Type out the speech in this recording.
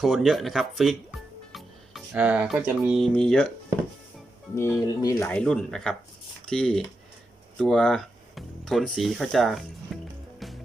โทนเยอะนะครับฟิก ก็จะมีเยอะ มีหลายรุ่นนะครับ ที่ ตัว โทนสีเขาจะ